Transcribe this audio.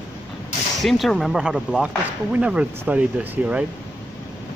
I seem to remember how to block this, but we never studied this here, right?